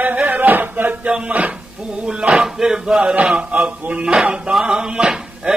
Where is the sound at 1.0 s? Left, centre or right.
Right.